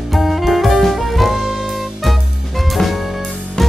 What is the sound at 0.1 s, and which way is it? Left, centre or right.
Saxophone, centre.